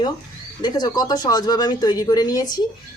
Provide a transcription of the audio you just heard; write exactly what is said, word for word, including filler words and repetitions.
দেখেছো কত সহজভাবে আমি তৈরি করে নিয়েছি।